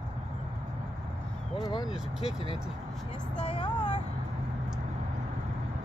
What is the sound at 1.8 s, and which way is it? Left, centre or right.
Speech, centre.